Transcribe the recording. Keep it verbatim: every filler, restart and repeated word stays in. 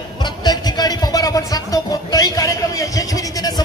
प्रत्येक ठिकाणी पवार आपण सांगतो, कोणताही कार्यक्रम यशस्वी रीतीने.